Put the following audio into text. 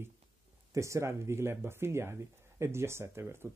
Tesserati di club affiliati e 17 per tutti.